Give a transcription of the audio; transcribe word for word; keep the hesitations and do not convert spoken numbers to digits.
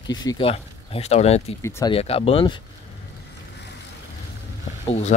Aqui fica restaurante e pizzaria Cabanos. Pousada.